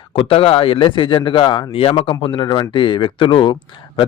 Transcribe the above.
కొత్తగా ఎల్ఐసి ఏజెంట్గా నియామకం పొందినటువంటి వ్యక్తులు.